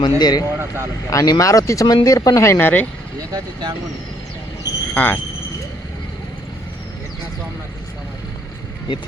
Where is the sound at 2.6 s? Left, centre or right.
Left.